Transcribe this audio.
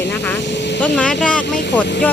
นะคะ ต้นไม้รากไม่ขดยอด